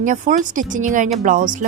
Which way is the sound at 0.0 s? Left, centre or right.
Right.